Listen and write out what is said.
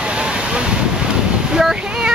Your hand.